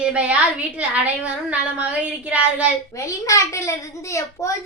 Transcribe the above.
கிருபையால் வீட்டில் அனைவரும் நலமாக இருக்கிறார்கள். வெளிநாட்டிலிருந்து எப்போது